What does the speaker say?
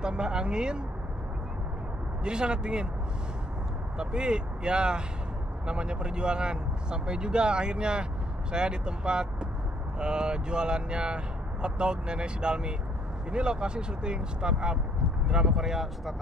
Tambah angin, jadi sangat dingin. Tapi ya namanya perjuangan, sampai juga akhirnya saya di tempat jualannya hotdog Nenek Sidalmi. Ini lokasi syuting startup drama Korea Startup.